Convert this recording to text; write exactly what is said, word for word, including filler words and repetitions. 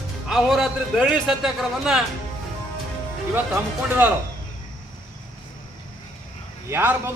ಅಹೋರಾತ್ರಿ ಧರಣಿ ಸತ್ಯಾಗ್ರಹವನ್ನ ಇವತ್ತು ಹಮ್ಮಿಕೊಂಡಿದಾರ. ಯಾರು ಬಂದು.